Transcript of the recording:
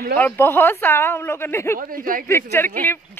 और बहुत सारा हम लोगों ने पिक्चर क्लिप।